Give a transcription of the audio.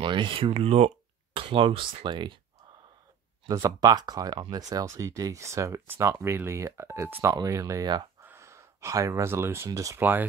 If you look closely, there's a backlight on this LCD, so it's not really a high resolution display.